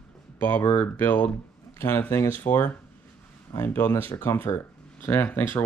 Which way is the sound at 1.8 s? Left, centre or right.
Left.